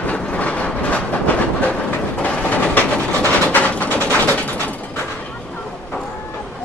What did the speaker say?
(no speech)